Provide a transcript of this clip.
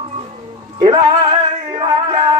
إلهي.